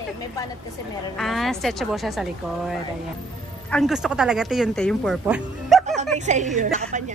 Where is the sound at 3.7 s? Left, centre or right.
Centre.